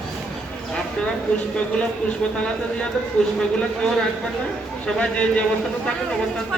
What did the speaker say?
আপনারা পুষ্পগুলো পুষ্পথালাতে দিয়ে দেন, পুষ্পগুলো কেউ রাখবেন না। সবাই যে যে অবস্থানে থাকুন অবস্থান।